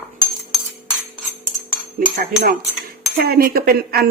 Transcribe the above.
นี่ค่ะพี่น้อง แค่นี้ก็เป็นอัน